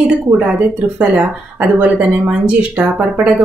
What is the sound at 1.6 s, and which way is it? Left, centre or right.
Speech, right.